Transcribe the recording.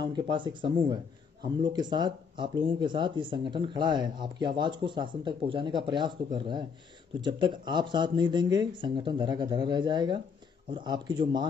उनके पास एक समूह है। हम लोग के साथ, आप लोगों के साथ ये संगठन खड़ा है, आपकी आवाज़ को शासन तक पहुंचाने का प्रयास तो कर रहा है। तो जब तक आप साथ नहीं देंगे, संगठन धरा का धरा रह जाएगा और आपकी जो मांग।